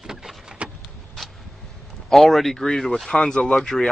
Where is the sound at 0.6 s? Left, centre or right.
Right.